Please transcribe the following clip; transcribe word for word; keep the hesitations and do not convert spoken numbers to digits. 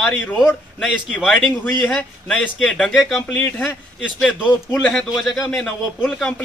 हमारी रोड न इसकी वाइडिंग हुई है, न इसके डंगे कंप्लीट हैं। इस पे दो पुल हैं दो जगह में, न वो पुल कंप्लीट।